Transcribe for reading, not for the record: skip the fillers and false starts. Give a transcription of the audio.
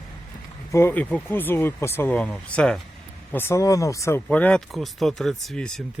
І по кузову, і по салону. Все. По салону все в порядку, 138.